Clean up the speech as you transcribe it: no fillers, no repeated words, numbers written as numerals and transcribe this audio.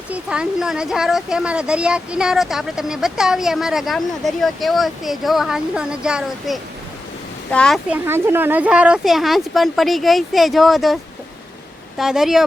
પછી સાંજનો નજારો છે અમારા દરિયા કિનારો, તો આપણે તમને બતાવીએ અમારા ગામનો દરિયો કેવો છે. જો, સાંજનો નજારો છે. તો આ છે સાંજનો નજારો છે. સાંજ પણ પડી ગઈ છે. જો દોસ્તો, તો આ દરિયો.